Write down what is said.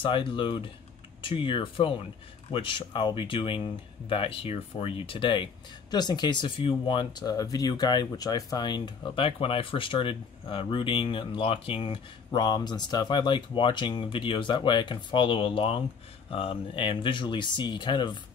Sideload to your phone, which I'll be doing that here for you today. Just in case if you want a video guide, which I find back when I first started rooting and locking ROMs and stuff, I liked watching videos. That way I can follow along and visually see kind of